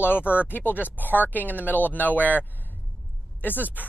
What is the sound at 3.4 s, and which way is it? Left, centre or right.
Speech, left.